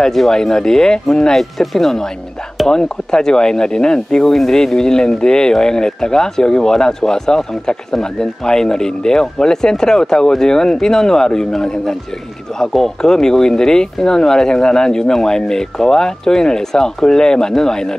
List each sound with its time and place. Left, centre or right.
0.3 s speech: centre
1.3 s speech: centre
2.7 s speech: left